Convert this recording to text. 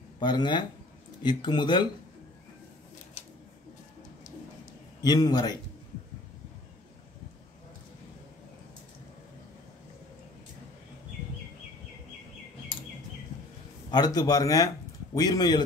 பாருங்க, இக்கு முதல் இன் வரை. அடுத்து பாருங்க, உயிர்மெய் எழுத்து.